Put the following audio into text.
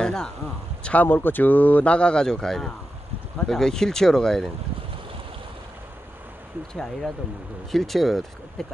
차 몰고 저 나가가지고 가야 돼. 그게 휠체어로 가야 된다. 휠체어 아니라도 뭐. 휠체어.